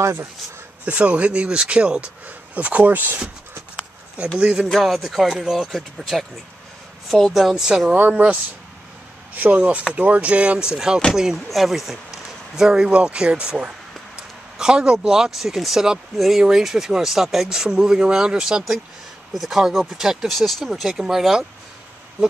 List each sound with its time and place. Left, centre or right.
0.8 s speech: right
4.4 s speech: centre
4.6 s speech: centre
8.1 s speech: right
19.3 s speech: centre
20.3 s speech: centre
20.6 s speech: centre